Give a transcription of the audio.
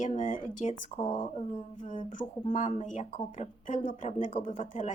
Dziecko w brzuchu mamy jako pełnoprawnego obywatela.